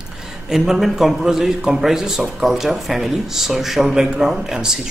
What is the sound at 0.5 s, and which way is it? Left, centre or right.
A man's voice, centre.